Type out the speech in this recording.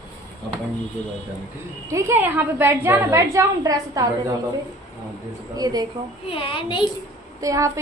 आप नीचे बैठ जाना, ठीक है? ठीक है, यहाँ पे बैठ जाना, बैठ जाओ, हम ड्रेस उतार देते हैं। हाँ, ये देखो। नहीं। तो यहाँ पे।